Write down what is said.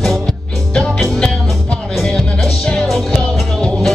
Darkened down upon him and a shadow covered over.